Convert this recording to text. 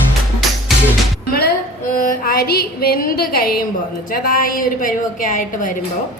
നമ്മൾ അരി വെന്ത് കഴിയുമ്പോൾ, എന്ന് വെച്ചാൽ അതാ ഈ ഒരു പരുവമൊക്കെ ആയിട്ട് വരുമ്പോൾ.